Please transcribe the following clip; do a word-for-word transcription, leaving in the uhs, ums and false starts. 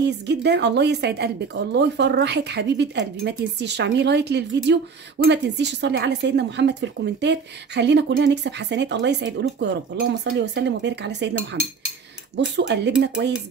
جدا. الله يسعد قلبك، الله يفرحك حبيبه قلبي. ما تنسيش تعملي like للفيديو، وما تنسيش تصلي على سيدنا محمد في الكومنتات، خلينا كلنا نكسب حسنات. الله يسعد قلوبكم يا رب. اللهم صل وسلم وبارك على سيدنا محمد. بصوا قلبنا كويس.